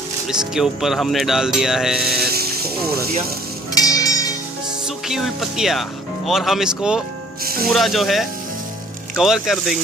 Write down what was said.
इसके ऊपर हमने डाल दिया है थोड़ा सा सूखी हुई पत्तियां और हम इसको पूरा जो है कवर कर देंगे।